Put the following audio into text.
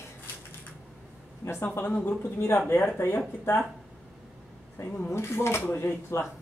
Nós estamos falando um grupo de mira aberta aí, ó, que tá saindo muito bom pelo jeito lá.